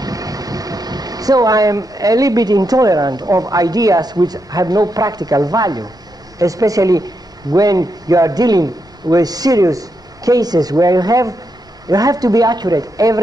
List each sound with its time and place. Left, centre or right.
0.0 s a man's voice: right